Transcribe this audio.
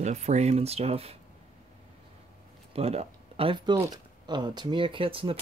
The frame and stuff. But I've built Tamiya kits in the